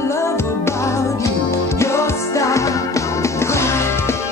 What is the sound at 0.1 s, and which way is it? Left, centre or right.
Music, left.